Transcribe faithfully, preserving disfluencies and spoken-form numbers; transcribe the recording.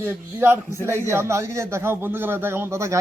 বিরাট খুশি লাগছে। আমি আজকে যে দেখাবো বন্ধুদের, দেখ আমার দাদা।